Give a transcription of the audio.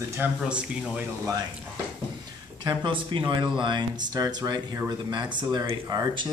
The temporosphenoidal line. Temporosphenoidal line starts right here where the maxillary arch